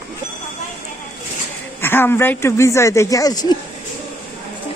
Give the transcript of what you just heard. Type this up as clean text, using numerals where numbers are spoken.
আমরা একটু বিজয় দেখে আসি।